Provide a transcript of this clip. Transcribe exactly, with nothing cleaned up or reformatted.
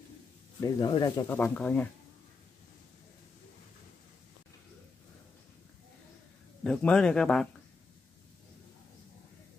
Để gỡ ra cho các bạn coi nha. Được mới đây các bạn.